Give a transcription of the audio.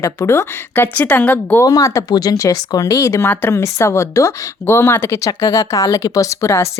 అప్పుడు ఖచ్చితంగా గోమాత పూజను చేసుకోండి. ఇది మాత్రం మిస్ అవ్వద్దు. గోమాతకి చక్కగా కాళ్ళకి పసుపు రాసి.